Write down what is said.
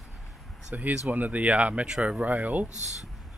So here's one of the metro rails.